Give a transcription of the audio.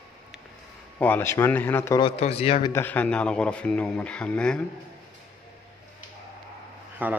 وعلى شمالنا هنا طرق التوزيع بتدخلنا على غرف النوم والحمام. على.